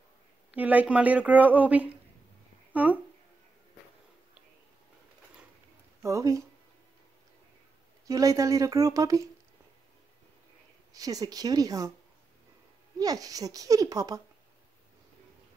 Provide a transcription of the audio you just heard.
You like my little girl, Obi? Huh? Obi? You like that little girl, puppy? She's a cutie, huh? Yeah, she's a cutie, Papa.